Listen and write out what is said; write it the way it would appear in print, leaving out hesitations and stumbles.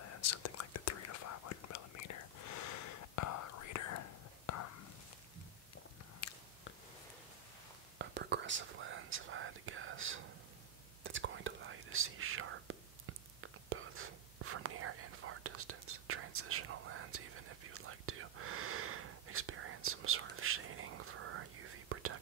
Lens, something like the 3 to 500 millimeter uh, reader. Um, a progressive lens, if I had to guess, that's going to allow you to see sharp both from near and far distance. Transitional lens, even if you would like to experience some sort of shading for UV protection.